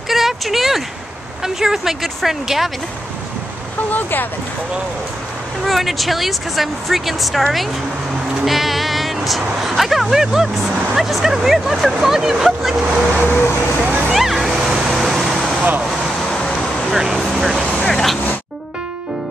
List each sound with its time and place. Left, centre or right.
0.1 s a sound: centre
1.4 s speech: centre
3.9 s speech: left
5.7 s a woman's voice: centre
8.5 s speech: centre
13.1 s speech: left
13.8 s a sound: right
14.1 s vehicle: centre
15.9 s a sound: centre
16.9 s vehicle: centre
17.2 s vehicle: centre